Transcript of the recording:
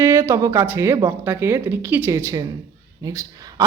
তব কাছে বক্তাকে তিনি কি চেয়েছেন? নেক্সট।